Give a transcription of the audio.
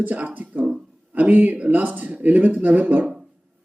হচ্ছে আর্থিক কারণ। আমি last 11th November.